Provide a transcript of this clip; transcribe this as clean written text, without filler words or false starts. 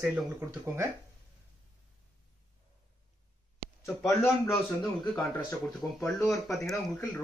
சைடில் உங்களுக்கு கொடுத்துருக்கோங்க. ஸோ பல்லு அண்ட் பிளவுஸ் வந்து உங்களுக்கு கான்ட்ராஸ்டாக கொடுத்துருக்கோம். பல்லு ஒர்க் பார்த்தீங்கன்னா உங்களுக்கு.